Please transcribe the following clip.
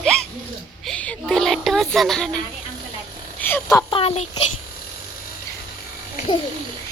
तुला टोचून आणाय पप्पा आले.